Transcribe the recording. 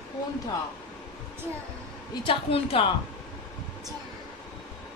কোনটা? এটা কোনটা?